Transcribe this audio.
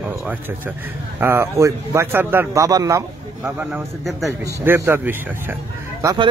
ও আচ্ছা আচ্ছা। ওই বাচ্চাটার বাবার নাম? বাবার নাম হচ্ছে দেবদাস বিশ্বাস। দেবদাস বিশ্বাস, হ্যাঁ। তারপরে।